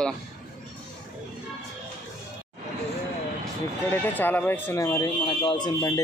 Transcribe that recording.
ఇక్కడైతే చాలా బైక్స్ ఉన్నాయి. మరి మనకు కావాల్సిన బండి.